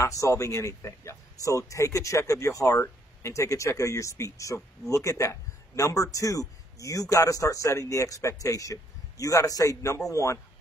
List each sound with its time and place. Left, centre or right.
0.0 s a man's voice: left